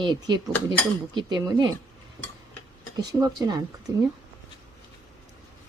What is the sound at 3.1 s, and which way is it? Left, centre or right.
Speech, centre.